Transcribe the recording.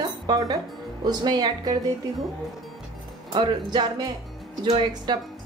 Powder उसमें add कर देती हूँ और जार में जो एक्स्ट्रा।